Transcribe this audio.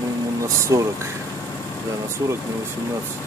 На 40. Да, на 40, на 18.